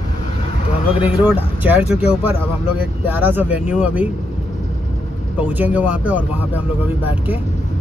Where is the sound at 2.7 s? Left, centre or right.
Centre.